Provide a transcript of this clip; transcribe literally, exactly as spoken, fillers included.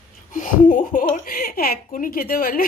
ও এক্ষুনি খেতে পারলে।